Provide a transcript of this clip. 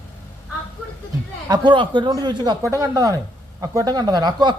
അക്കുവേട്ടനോട് ചോദിച്ചു. അക്കുവേട്ടൻ കണ്ടതാണ്, അക്കുവേട്ടൻ കണ്ടതാണ്. അക്കു.